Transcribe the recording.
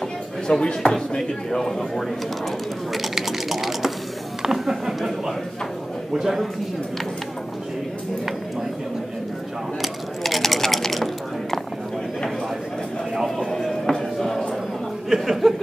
So we should just make a deal with the Hornies now, since we're at the same spot. Like, whichever team beats Jake, Mike, and John, you know how to win the tournament. You know, like, they buy the alcohol.